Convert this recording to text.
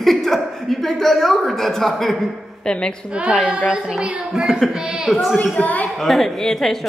You picked out yogurt that time. But mixed with Italian dressing. This will be the worst thing. Will be good? All right. Yeah, it tastes